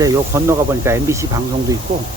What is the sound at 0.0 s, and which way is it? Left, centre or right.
Speech, centre.